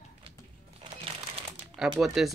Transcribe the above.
I bought this.